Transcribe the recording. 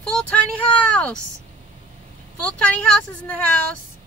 Full tiny house! Full tiny house is in the house.